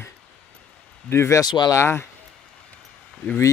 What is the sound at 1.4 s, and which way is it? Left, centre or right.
Speech, left.